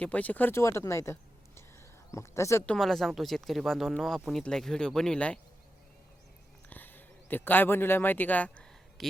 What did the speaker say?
ते पैसे खर्च वाटत नाहीत. मग तसंच तुम्हाला सांगतो शेतकरी बांधवांनो, आपण इथला एक व्हिडिओ बनविला आहे. ते काय बनविलं आहे माहिती का? की